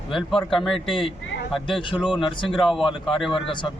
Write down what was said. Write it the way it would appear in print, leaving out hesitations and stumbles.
Welfare committee అధ్యక్షులు నరసింహరావు వాళ్ళ కార్యవర్గ సభ్యులు.